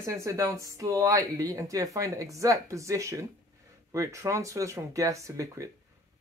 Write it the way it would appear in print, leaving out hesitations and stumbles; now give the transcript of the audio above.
Sensor down slightly until I find the exact position where it transfers from gas to liquid.